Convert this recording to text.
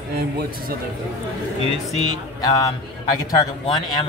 And what's his other thing? You see, I can target one